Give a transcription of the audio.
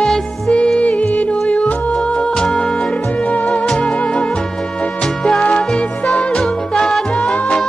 E si nu juorno t'avisse alluntanà.